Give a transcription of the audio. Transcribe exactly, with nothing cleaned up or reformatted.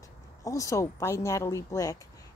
Also by Natalie Black.